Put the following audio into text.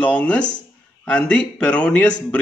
Longus and the peroneus.